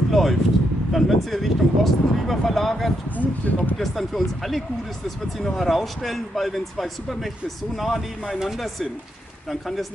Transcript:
Läuft, dann wird sie Richtung Osten rüber verlagert. Gut, ob das dann für uns alle gut ist, das wird sich noch herausstellen, weil wenn zwei Supermächte so nah nebeneinander sind, dann kann das